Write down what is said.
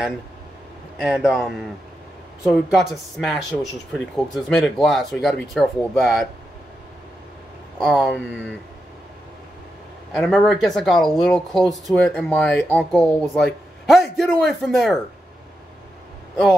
And so we got to smash it, which was pretty cool, because it's made of glass, so you got to be careful with that. And I remember, I guess I got a little close to it, and my uncle was like, "Hey, get away from there!" Oh,